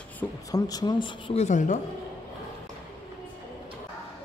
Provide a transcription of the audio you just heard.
3층은 숲속에 살다?